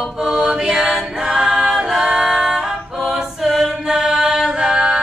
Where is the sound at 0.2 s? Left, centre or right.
Centre.